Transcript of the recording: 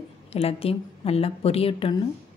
எல்லாத்தையும் நல்லா பொரியட்டும்னு.